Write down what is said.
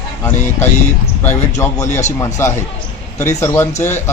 आणि काही प्रायव्हेट जॉबवाली अशी माणसं आहेत. तरी सर्वांचे.